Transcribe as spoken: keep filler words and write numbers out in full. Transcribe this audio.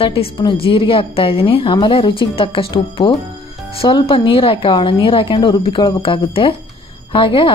Tea spoon ಜೀರಿಗೆ ಹಾಕ್ತಾಯಿದ್ದೀನಿ. ಆಮೇಲೆ ರುಚಿಗೆ ತಕ್ಕಷ್ಟು ಉಪ್ಪು, ಸ್ವಲ್ಪ ನೀರು ಹಾಕೋಣ. ನೀರು ಹಾಕೊಂಡು ರುಬ್ಬಿಕೊಳ್ಬೇಕಾಗುತ್ತೆ. ಹಾಗೆ.